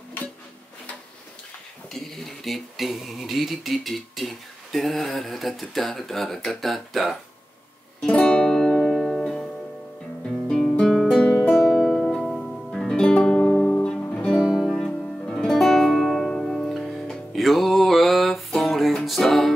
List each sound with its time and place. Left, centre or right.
1.9 s speech: centre
8.1 s music: centre
14.1 s music: centre
14.4 s music: centre